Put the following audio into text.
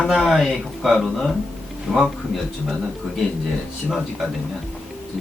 하나의 효과로는 요만큼이었지만은 그게 이제 시너지가 되면.